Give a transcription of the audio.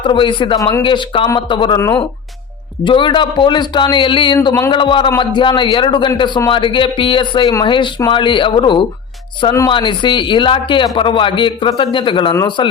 ವಹಿಸಿದ ಮಂಗೇಶ್ ಕಾಮತ್ ಅವರನ್ನು ಜೋಯಿಡಾ ಪೊಲೀಸ್ ಠಾಣೆಯಲ್ಲಿ ಇಂದು ಮಂಗಳವಾರ ಮಧ್ಯಾಹ್ನ 2 ಗಂಟೆ ಸುಮಾರಿಗೆ ಪಿಎಸ್ಐ ಮಹೇಶ್ ಮಾಳಿ ಅವರು ಸನ್ಮಾನಿಸಿ ಇಲಾಖೆಯ ಪರವಾಗಿ ಕೃತಜ್ಞತೆಗಳನ್ನು.